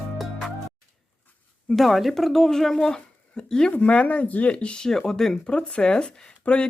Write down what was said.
Далі продовжуємо. І в мене є іще один процес, про який